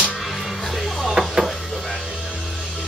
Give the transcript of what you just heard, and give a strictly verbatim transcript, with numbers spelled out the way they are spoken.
From the States. I like to go back and uh, get.